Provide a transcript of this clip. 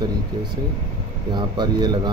तरीके से यहाँ पर ये लगा।